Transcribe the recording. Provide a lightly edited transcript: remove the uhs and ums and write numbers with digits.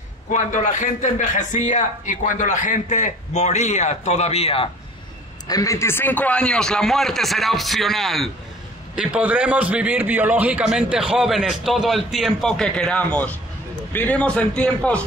Cuando la gente envejecía y cuando la gente moría todavía. En 25 años la muerte será opcional y podremos vivir biológicamente jóvenes todo el tiempo que queramos. Vivimos en tiempos